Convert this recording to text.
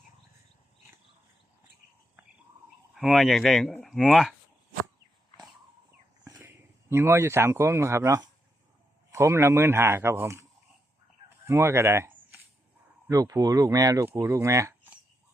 งัวอยากได้งัว มีงัวอยู่สามโคมนะครับเนาะ โคมละ15,000ครับผม งัวก็ได้ ลูกผู้ลูกแม่ ลูกผู้ลูกแม่